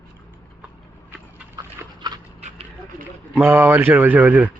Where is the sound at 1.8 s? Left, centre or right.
Right.